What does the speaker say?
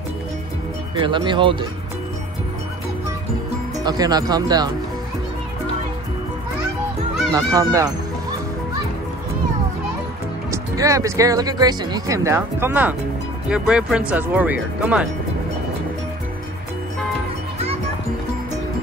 Here, let me hold it. Okay, now calm down. Now calm down. You don't have to be scared. Look at Grayson. He came down. Come down. You're a brave princess warrior. Come on.